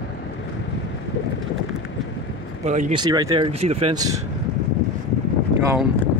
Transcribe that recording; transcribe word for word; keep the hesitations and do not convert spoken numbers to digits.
Well, you can see right there, you can see the fence gone.